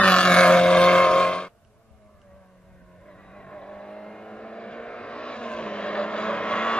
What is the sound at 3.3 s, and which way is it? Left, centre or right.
Vehicle, left.